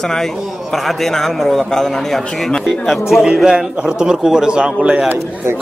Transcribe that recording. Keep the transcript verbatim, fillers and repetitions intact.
Farxadda inaan hal mar wada qaadan aniga abtigay. Abti Liibaan, horta markuu ugu horeyso waxaan ku leeyahay.